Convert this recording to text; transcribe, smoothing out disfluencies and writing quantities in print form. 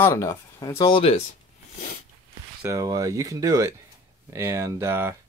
Hot enough. That's all it is. So you can do it. And